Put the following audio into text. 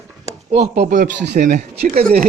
Oh baba öpsün seni. Çık hadi.